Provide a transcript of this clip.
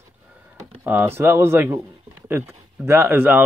So that was like it. That is out.